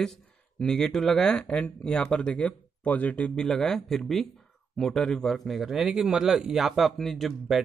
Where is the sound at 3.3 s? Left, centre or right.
Centre.